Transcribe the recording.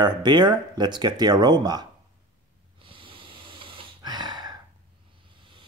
Beer, let's get the aroma.